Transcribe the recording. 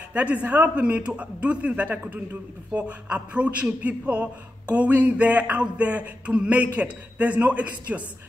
That is helping me to do things that I couldn't do before, approaching people, going there, out there to make it. There's no excuse.